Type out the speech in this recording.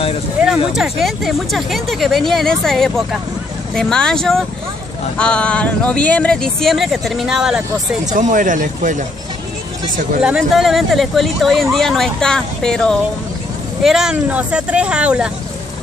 Era mucha gente que venía en esa época, de mayo a noviembre, diciembre, que terminaba la cosecha. ¿Y cómo era la escuela? ¿Qué se acuerda? Lamentablemente la escuelita hoy en día no está, pero eran, o sea, tres aulas.